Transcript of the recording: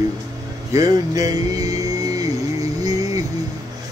Your name.